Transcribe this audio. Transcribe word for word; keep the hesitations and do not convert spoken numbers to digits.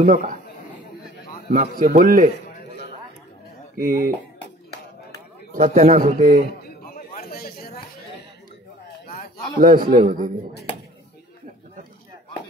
नका. मागचे बोलले की सत्यानाश होते, लयच लय होते ते.